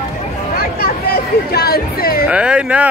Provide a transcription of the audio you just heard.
Like that Betsey Johnson. Hey, now.